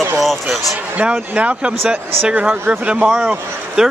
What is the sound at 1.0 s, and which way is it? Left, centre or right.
Speech, right.